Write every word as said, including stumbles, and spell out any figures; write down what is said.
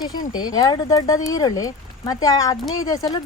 ಶುಂಠಿ, ಎರಡು ದೊಡ್ಡದು ಈರುಳ್ಳಿ, ಮತ್ತೆ ಹದಿನೈದು ಎಸಲು.